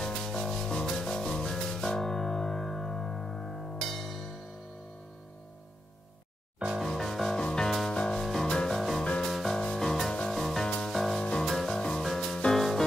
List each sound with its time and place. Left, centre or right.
0.0 s music: centre
6.8 s music: centre
7.3 s music: centre
8.2 s music: centre
8.5 s music: centre
8.7 s music: centre